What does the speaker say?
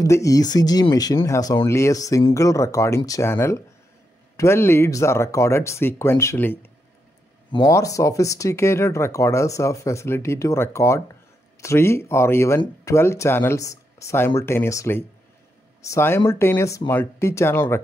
If the ECG machine has only a single recording channel, 12 leads are recorded sequentially. More sophisticated recorders have facility to record 3 or even 12 channels simultaneously. Simultaneous multi-channel